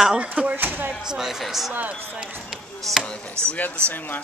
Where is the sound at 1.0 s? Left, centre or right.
Centre.